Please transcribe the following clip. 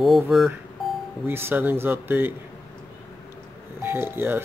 Over Wii settings update, hit yes.